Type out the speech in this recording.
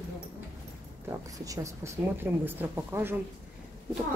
Так, сейчас посмотрим, быстро покажем. Ну,